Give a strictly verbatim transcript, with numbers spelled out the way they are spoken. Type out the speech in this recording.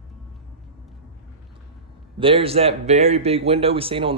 There's that very big window we seen on